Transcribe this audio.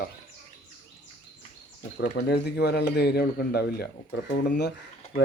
ഉക്രപ്പന്റെ അടുത്തേക്ക് വരാനുള്ള ധൈര്യം അവൾക്ക് ഉണ്ടാവില്ല. ഉക്രപ്പ ഇവിടുന്ന്.